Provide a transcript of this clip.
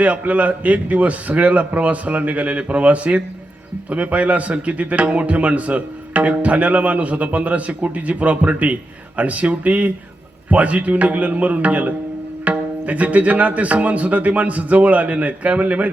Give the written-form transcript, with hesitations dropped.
आपल्याला एक दिवस सगळ्याला प्रवासाला निघालेले प्रवासी आहेत. तुम्ही पाहिला असेल कितीतरी मोठे माणसं. एक ठाण्याला माणूस होता, 1500 कोटीची प्रॉपर्टी आणि शेवटी पॉझिटिव्ह निघलं आणि मरून गेलं. त्याचे त्याचे नाते समान सुद्धा ते माणसं जवळ आले नाहीत. काय म्हणले माहिती?